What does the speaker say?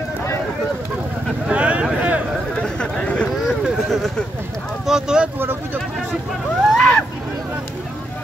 Watoto wetu wanakuja kutushika.